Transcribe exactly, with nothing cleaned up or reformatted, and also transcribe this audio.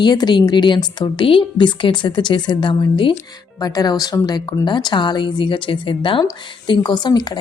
ఈ three ingredients తోటి biscuits అయితే చేసేద్దామండి. బటర్ అవసరం లేకుండా చాలా ఈజీగా చేసేద్దాం. దీనికోసం ఇక్కడ.